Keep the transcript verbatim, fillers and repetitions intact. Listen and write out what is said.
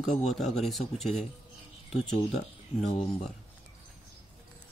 कब हुआ था अगर ऐसा पूछा जाए तो चौदह नवंबर।